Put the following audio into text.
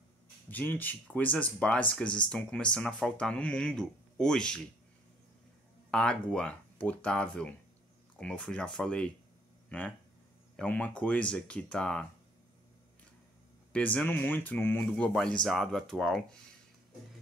Gente, coisas básicas estão começando a faltar no mundo hoje. Água potável, como eu já falei, né? É uma coisa que está pesando muito no mundo globalizado atual.